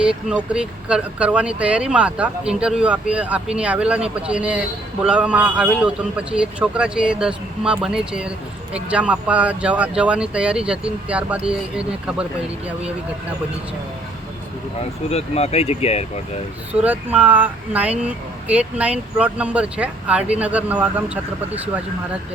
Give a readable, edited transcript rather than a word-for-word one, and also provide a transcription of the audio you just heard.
એક નોકરી કરવાની તૈયારીમાં હતા. ઇન્ટરવ્યૂ આપીને આવેલા ને પછી એને બોલાવવામાં આવેલું હતું ને પછી એક છોકરા છે એ 10માં બને છે, એક્ઝામ આપવા જવાની તૈયારી જ હતી ને ત્યારબાદ એને ખબર પડી કે આવી આવી ઘટના બની છે. સુરતમાં કઈ જગ્યાએ એરપોર્ટ આવ્યું છે? સુરતમાં 989 પ્લોટ નંબર છે, આરડી નગર, નવાગામ, છત્રપતિ શિવાજી મહારાજ.